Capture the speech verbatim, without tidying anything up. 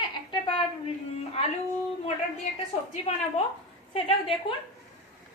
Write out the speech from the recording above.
একটা আলু মটর দিয়ে একটা সবজি বানাবো, সেটাও দেখুন।